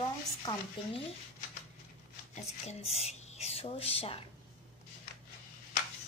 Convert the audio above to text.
Company, as you can see, so sharp.